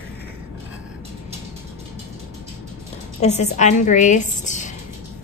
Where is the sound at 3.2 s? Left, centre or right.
Centre.